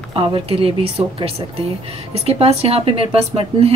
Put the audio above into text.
Our के लिए भी सोक कर सकते हैं। इसके पास यहाँ पे मेरे पास मटन है।